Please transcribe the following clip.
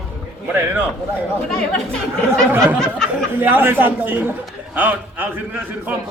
บ่ได้เลยเนาะ บ่ได้ บ่ได้ บ่ได้ แล้ว ไม่ได้สมจริง เอาขึ้น ขึ้นคอม